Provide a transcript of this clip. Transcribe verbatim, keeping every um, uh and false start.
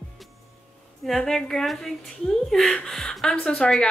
Another graphic tee. I'm so sorry guys.